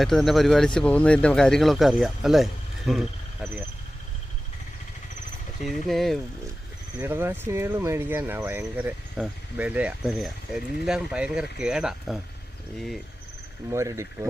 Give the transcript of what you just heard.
ആയിട്ട് തന്നെ പരിപാലിച്ച് പോകുന്നതിന്റെ കാര്യങ്ങളൊക്കെ അറിയാം അല്ലേ? അറിയാം. പക്ഷെ ഇതിന് കീടനാശിനികൾ മേടിക്കാനാ ഭയങ്കര വിലയാ. വിലയാ. എല്ലാം ഭയങ്കര കേടാ. ഈ മുരടിപ്പ്.